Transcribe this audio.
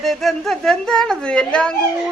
ഇതെന്താണത് എല്ലാം?